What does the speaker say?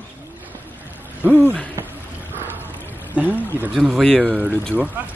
Ouh. Il a bien envoyé le duo.